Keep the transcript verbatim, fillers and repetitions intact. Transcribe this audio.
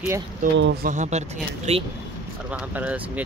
है। तो वहाँ पर थी एंट्री और वहाँ पर।